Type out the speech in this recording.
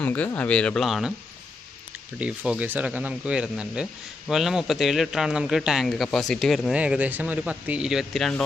നമുക്ക് അവൈലബിൾ ആണ്. ഡീഫോഗേഴ്സ് അടക്കം നമുക്ക് വരുന്നുണ്ട്. അതുപോലെ തന്നെ 37 ലിറ്ററാണ് നമുക്ക് ടാങ്ക് കപ്പാസിറ്റി വരുന്നത്. ഏകദേശം ഒരു 10-22.